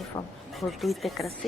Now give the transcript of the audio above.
Готуйте красиві.